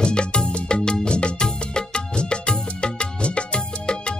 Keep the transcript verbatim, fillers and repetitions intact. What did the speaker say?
(no speech)